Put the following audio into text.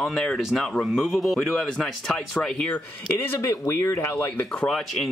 On there. It is not removable. We do have his nice tights right here. It is a bit weird how like the crotch